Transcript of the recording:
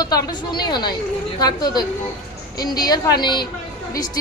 তো আমরা শুনিও নাই, থাকতো দেখবো ইন্ডিয়ার পানি বৃষ্টি।